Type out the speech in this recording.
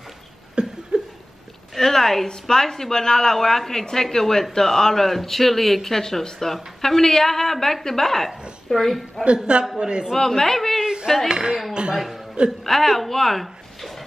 It's like spicy, but not like where I can't take it with all the chili and ketchup stuff. How many y'all have back to back? 3. Por eso. Well, maybe. I had 3 in one bite. I had 1.